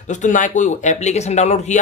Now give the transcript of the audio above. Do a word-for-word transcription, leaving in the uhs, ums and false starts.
दोस्तों ना कोई एप्लीकेशन डाउनलोड किया।